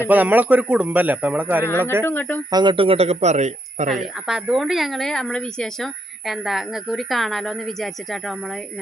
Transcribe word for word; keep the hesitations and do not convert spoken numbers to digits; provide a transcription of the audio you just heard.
അപ്പൊ നമ്മളൊക്കെ ഒരു കുടുംബല്ലേ, അപ്പൊ നമ്മളെ കാര്യങ്ങളൊക്കെ അങ്ങോട്ടും ഇങ്ങോട്ടും അങ്ങോട്ടും ഇങ്ങോട്ടൊക്കെ പറയും പറയും. പറയും. അപ്പൊ അതുകൊണ്ട് ഞങ്ങള് നമ്മളെ വിശേഷം എന്താ നിങ്ങൾക്ക് കൂടി കാണാലോ എന്ന് വിചാരിച്ചിട്ടാട്ടോ നമ്മള്.